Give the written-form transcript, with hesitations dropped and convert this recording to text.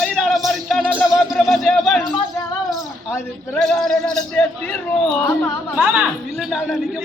வயிறால மறைத்தான் அல்லவா பிரம்மதேவன். அது பிரகாரம் நடந்தே தீரும். மாமா. இல்லைன்னா நான் நிக்க.